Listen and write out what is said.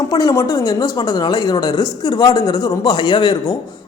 கம்பெனியில் மட்டும் இவங்க இன்வெஸ்ட் பண்ணுறதுனால இதனோட ரிஸ்க் ரிவார்டுங்கிறது ரொம்ப ஹையாகவே இருக்கும்.